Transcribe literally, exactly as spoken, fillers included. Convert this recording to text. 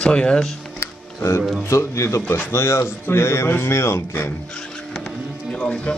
Co jesz? E, Co nie topesz? No ja, ja jem mielonkiem. Mielonkę?